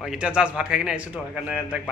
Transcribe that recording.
এতিয়া জাষ্ট ভাত খাই কিনে আহিছোঁ তো, সেইকাৰণে।